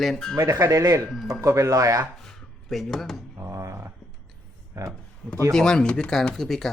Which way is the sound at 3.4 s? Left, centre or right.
Right.